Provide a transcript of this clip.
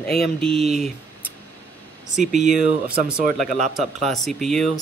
AMD CPU of some sort, like a laptop class CPU.